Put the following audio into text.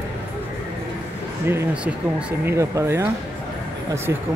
Miren, así es como se mira para allá. Así es como.